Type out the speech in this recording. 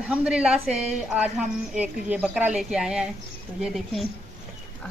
अल्हम्दुलिल्लाह से आज हम एक ये बकरा लेके आए हैं। तो ये देखें।